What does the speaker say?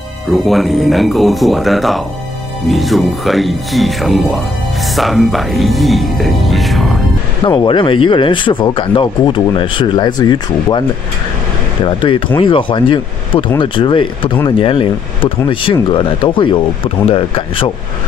如果你能够做得到，你就可以继承我300亿的遗产。那么，我认为一个人是否感到孤独呢，是来自于主观的，对吧？对同一个环境、不同的职位、不同的年龄、不同的性格呢，都会有不同的感受。